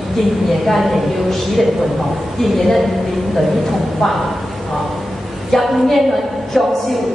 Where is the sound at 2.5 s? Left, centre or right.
Centre.